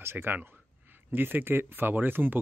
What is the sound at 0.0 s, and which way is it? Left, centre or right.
Speech, right.